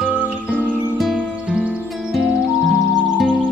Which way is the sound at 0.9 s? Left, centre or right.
Centre.